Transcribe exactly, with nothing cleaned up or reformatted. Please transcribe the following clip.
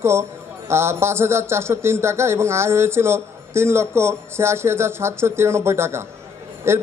পাঁচ হাজার চারশো তিন টাকা এবং আয় হয়েছিল তিন লক্ষ ছিয়াশি হাজার সাতশো তিরানব্বই টাকা। এর।